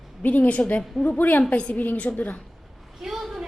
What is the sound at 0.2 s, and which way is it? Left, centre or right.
A woman's voice, left.